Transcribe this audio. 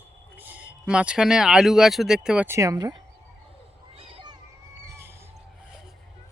মাঝখানে আলু গাছও দেখতে পাচ্ছি আমরা।